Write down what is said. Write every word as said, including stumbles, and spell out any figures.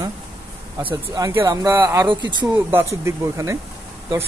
আচ্ছা আঙ্কেল, আমরা আরো কিছু বাছুর দেখবো এখানে। দর্শক।